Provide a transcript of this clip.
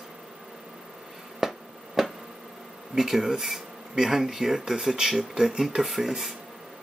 Because behind here there's a chip that interface.